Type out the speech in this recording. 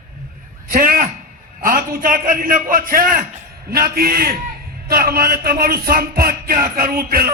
છે? હાથ ઊંચા કરીને કહો, છે? નથી. તો અમારે તમારું સંપર્ક ક્યાં કરવું પેલા?